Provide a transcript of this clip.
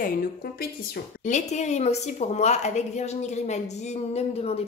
À une compétition. L'été rime aussi pour moi avec Virginie Grimaldi, ne me demandez